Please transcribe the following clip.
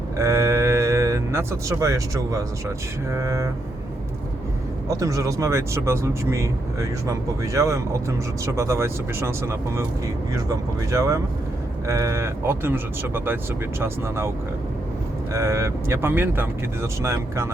Na co trzeba jeszcze uważać? O tym, że rozmawiać trzeba z ludźmi, już Wam powiedziałem. O tym, że trzeba dawać sobie szansę na pomyłki, już Wam powiedziałem. O tym, że trzeba dać sobie czas na naukę. Ja pamiętam, kiedy zaczynałem kanał,